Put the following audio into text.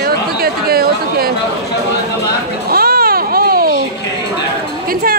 어떻게, 어떻게, 어떻게. 괜찮아.